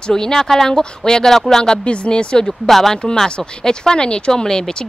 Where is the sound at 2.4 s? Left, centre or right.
Centre.